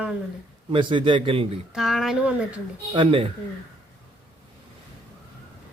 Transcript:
വന്നിട്ടുണ്ട്. മെസ്സേജ് അയക്കലുണ്ട്. കാണാനും വന്നിട്ടുണ്ട്. തന്നെ. ഉം.